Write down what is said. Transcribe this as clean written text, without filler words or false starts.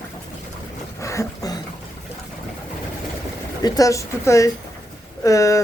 I też tutaj.